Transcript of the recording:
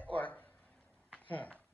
Or.